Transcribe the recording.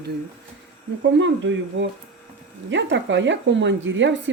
Ну, командую, бо я така, я командир, я всім.